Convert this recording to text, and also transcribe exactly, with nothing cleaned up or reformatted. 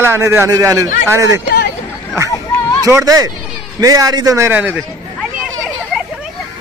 आने दे आने दे आने दे आने दे, छोड़ दे, नहीं आ रही तो नहीं रहने दे।